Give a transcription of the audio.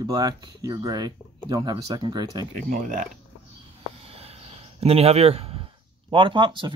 Black, your gray. You don't have a second gray tank. Ignore that. And then you have your water pump. So if